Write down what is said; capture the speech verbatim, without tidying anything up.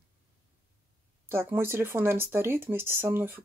Так, мой телефон, наверное, стареет вместе со мной.